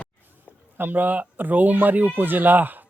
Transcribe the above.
আমরা রৌমারী উপজেলা।